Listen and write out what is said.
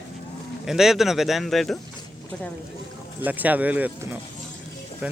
ఎంత చెప్తున్నావు పెద్ద రేటు? 1,50,000 చెప్తున్నావు.